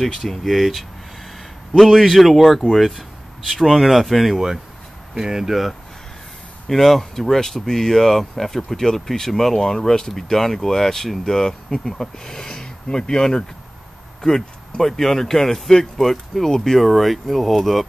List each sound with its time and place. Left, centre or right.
0.4 s speech: centre
5.1 s speech: centre
6.7 s speech: centre
16.8 s speech: centre